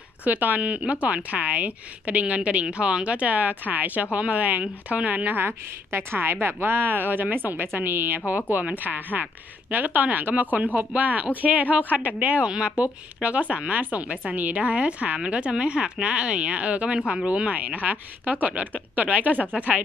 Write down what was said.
คือตอนเมื่อก่อนขายกระดิ่งเงินกระดิ่งทองก็จะขายเฉพาะแมลงเท่านั้นนะคะ แต่ขายแบบว่าเราจะไม่ส่งไปรษณีย์ไงเพราะว่ากลัวมันขาหัก แล้วก็ตอนหลังก็มาค้นพบว่าโอเคถ้าคัดดักแด้ออกมาปุ๊บเราก็สามารถส่งไปรษณีย์ได้ขามันก็จะไม่หักนะอะไรอย่างเงี้ยก็เป็นความรู้ใหม่นะคะ ก็กดไลค์กด Subscribe.